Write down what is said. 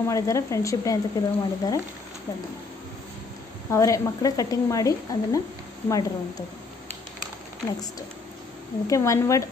ಮಾಡಿದ್ದಾರೆ, friendship day ಅಂತ pillow ಮಾಡಿದ್ದಾರೆ. ಅವರೇ ಮಕ್ಕಳೇ ಕಟ್ಟಿಂಗ್ ಮಾಡಿ ಅದನ್ನು ಮಾಡಿರುವಂಥದ್ದು. ನೆಕ್ಸ್ಟ್ ಇದಕ್ಕೆ ಒನ್ ವರ್ಡ್.